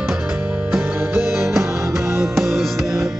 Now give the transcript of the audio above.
Cadena brazos de.